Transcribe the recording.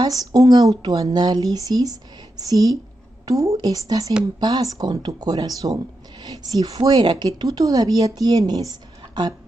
Haz un autoanálisis si tú estás en paz con tu corazón. Si fuera que tú todavía tienes